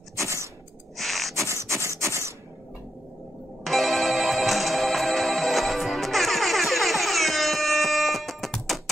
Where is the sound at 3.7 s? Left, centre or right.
Centre.